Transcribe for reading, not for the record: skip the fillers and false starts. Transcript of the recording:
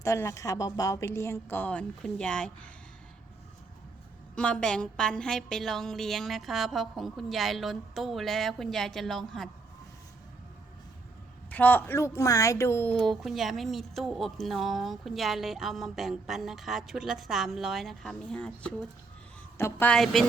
ต้นราคาเบาๆไปเลี้ยงก่อน คุณยาย มาแบ่งปันให้ไปลองเลี้ยงนะคะ เพราะของคุณยายล้นตู้แล้ว คุณยายจะลองหัด เพราะลูกไม้ดู คุณยายไม่มีตู้อบน้อง คุณยายเลยเอามาแบ่งปันนะคะ ชุดละ300นะคะ มี5ชุด ต่อไปเป็น